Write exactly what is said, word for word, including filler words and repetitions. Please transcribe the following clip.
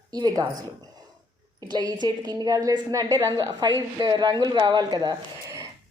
ఇవే గాజులు. ఇట్లా ఈ చేతికి ఇన్ని గాజులు వేసుకున్నా అంటే రంగు ఫైవ్ రంగులు రావాలి కదా.